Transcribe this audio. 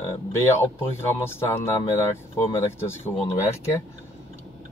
Bea op programma staan namiddag, voormiddag dus gewoon werken.